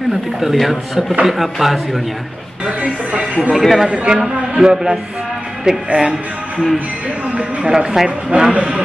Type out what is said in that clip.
Nanti kita lihat seperti apa hasilnya. Ini kita masukin 12 stick and peroxide 6.